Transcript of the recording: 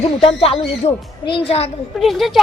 મોટામાં ચાલુ છે જો. પ્રિન્સ આગળ. પ્રિન્સ.